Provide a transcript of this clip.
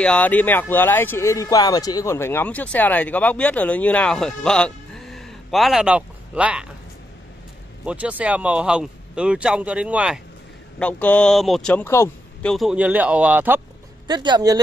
Đi mẹc vừa nãy chị đi qua mà chị còn phải ngắm chiếc xe này thì các bác biết rồi là như nào. Vâng, quá là độc lạ. Một chiếc xe màu hồng từ trong cho đến ngoài, động cơ 1.0, tiêu thụ nhiên liệu thấp, tiết kiệm nhiên liệu.